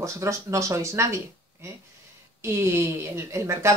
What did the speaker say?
Vosotros no sois nadie, ¿eh? Y el mercado.